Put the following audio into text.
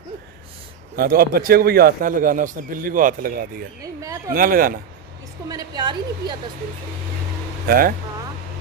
हाँ, तो अब बच्चे को भी हाथ ना लगाना, उसने बिल्ली को हाथ लगा दिया। नहीं, मैं तो ना लगाना। इसको मैंने प्यार ही नहीं किया 10 दिन से। है? हाँ।